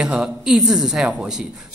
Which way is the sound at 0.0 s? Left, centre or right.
Centre.